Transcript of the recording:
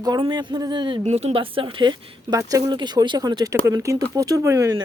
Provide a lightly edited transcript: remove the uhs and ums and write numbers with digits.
গরমে আপনাদের যে নতুন বাচ্চা ওঠে, বাচ্চাগুলোকে সরিষা খাওয়ানোর চেষ্টা করবেন, কিন্তু প্রচুর পরিমাণে না।